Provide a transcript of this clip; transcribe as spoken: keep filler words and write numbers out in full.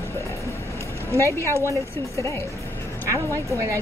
Maybe I wanted to today. I don't like the way that.